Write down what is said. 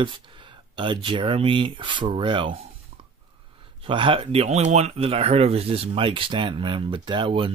Jeremy Farrell. So the only one that I heard of is this Mike Stanton, man, but that one.